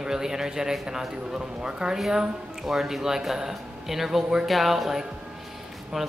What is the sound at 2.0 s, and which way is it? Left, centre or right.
Speech, centre.